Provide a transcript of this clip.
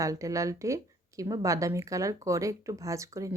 লালটে লালটে কিংবা বাদামি কালার করে একটু ভাজ করে।